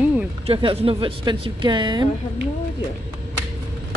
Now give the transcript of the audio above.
Ooh, do you reckon that's another expensive game? I have no idea.